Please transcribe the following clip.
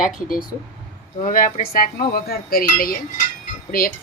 રાખી દઈશું. તો હવે આપણે શાકનો વઘાર કરી લઈએ. આપણે એક